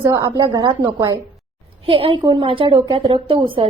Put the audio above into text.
आपल्या घरात नको आहे. हे ऐकून माझ्या डोक्यात रक्त उसळलं.